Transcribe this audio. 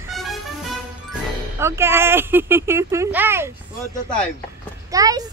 Okay. Guys, What's the time? Guys.